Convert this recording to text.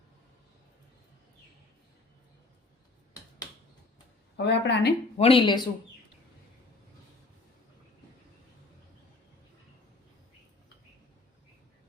હવે આપણે આને વણી લેશું.